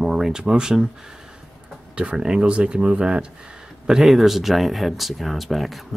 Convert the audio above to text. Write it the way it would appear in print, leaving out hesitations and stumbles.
More range of motion, different angles they can move at. But hey, there's a giant head sticking on his back.